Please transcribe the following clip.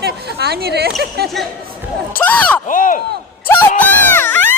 아니래. 쳐! 쳐, 오빠!